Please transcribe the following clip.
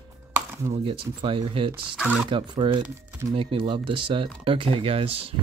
And we'll get some fire hits to make up for it and make me love this set. Okay, guys.